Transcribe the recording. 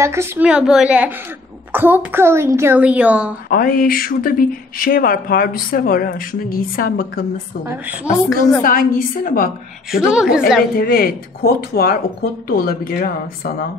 Yakışmıyor böyle. Kop kalın geliyor. Ay şurada bir şey var, pardüse var ha. Şunu giysen bakalım nasıl olur. Ay, şunu mu Aslında onu kızım? sen giysene bak. Ya da Şunu mu kızım? Evet. Kot var. O kot da olabilir ha sana.